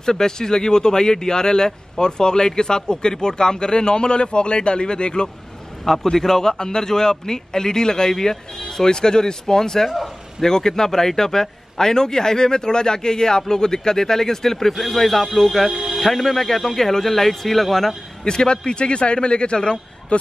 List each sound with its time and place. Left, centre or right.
0.0 s speech: centre
6.1 s a man's voice: centre
18.2 s a man's voice: left